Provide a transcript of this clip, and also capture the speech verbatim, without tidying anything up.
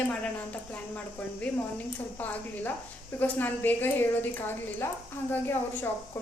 ಮಾಡೋಣ ಅಂತ ಪ್ಲ್ಯಾನ್ ಮಾಡ್ಕೊಂಡ್ವಿ. ಮಾರ್ನಿಂಗ್ ಸ್ವಲ್ಪ ಆಗಲಿಲ್ಲ, because ನಾನು ಬೇಗ ಹೇಳೋದಕ್ಕಾಗಲಿಲ್ಲ. ಹಾಗಾಗಿ ಅವರು ಶಾಪ್.